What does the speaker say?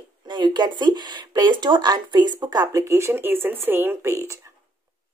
Now you can see Play Store and Facebook application is in same page.